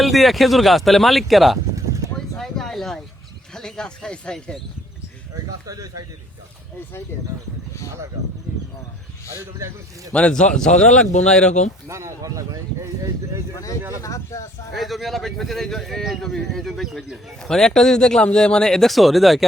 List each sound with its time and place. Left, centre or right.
0.0 s speech: centre
1.7 s a sound: right
2.1 s a sound: centre
3.5 s a man's voice: centre
5.5 s speech: right
9.3 s speech: right
10.1 s a man's voice: centre
11.9 s speech: right
14.0 s speech: left
14.7 s speech: centre